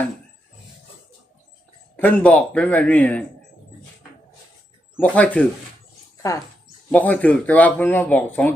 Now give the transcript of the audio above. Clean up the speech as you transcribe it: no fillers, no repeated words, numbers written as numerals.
เพิ่นบอกเป็นแบบนี้นะบ่ค่อยถือ ค่ะ บ่ค่อยถือแต่ว่าเพิ่นมาบอกสอง